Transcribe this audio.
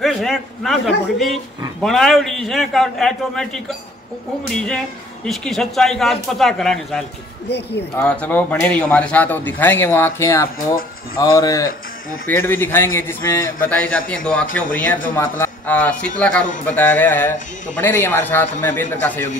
से ना झपकती बनायो ली से का ऑटोमेटिक उभरी से, इसकी सच्चाई का आज पता करांगे साल की। देखिए। चलो बने रहिए हमारे साथ और दिखाएंगे वो आंखें आपको, और वो पेड़ भी दिखाएंगे जिसमें बताई जाती हैं दो आंखें उभरी हैं, जो मातला शीतला का रूप बताया गया है। तो बने रहिए हमारे साथ, मैं बेंद्र का सहयोगी।